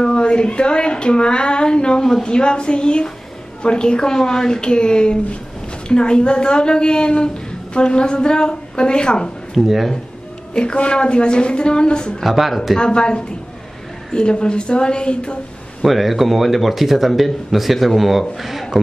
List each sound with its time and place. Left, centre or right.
0.0 s a woman's voice: left
9.5 s speech: centre
10.5 s a woman's voice: left
12.2 s speech: centre
12.7 s a woman's voice: left
15.8 s speech: centre